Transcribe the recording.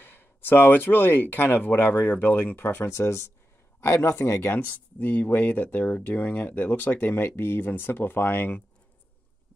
So it's really kind of whatever your building preference is. I have nothing against the way that they're doing it. It looks like they might be even simplifying.